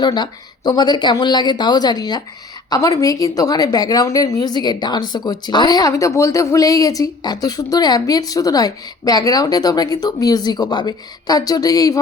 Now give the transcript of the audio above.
না, তোমাদের কেমন লাগে তাও জানি না। আমার মেয়ে কিন্তু ওখানে ব্যাকগ্রাউন্ডের মিউজিকে ডান্সও করছিল। আর হ্যাঁ, আমি তো বলতে ভুলেই গেছি, এত সুন্দর অ্যাম্বিয়েন্স শুধু নয়, ব্যাকগ্রাউন্ডে তোমরা কিন্তু মিউজিকও পাবে। তার জন্যই এই।